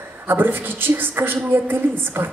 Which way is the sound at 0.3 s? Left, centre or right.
Right.